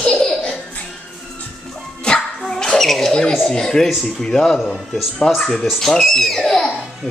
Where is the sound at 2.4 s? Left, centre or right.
Centre.